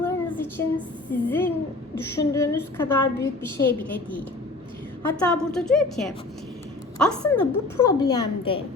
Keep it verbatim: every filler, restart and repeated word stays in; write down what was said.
Bazılarınız için sizin düşündüğünüz kadar büyük bir şey bile değil. Hatta burada diyor ki aslında bu problemde.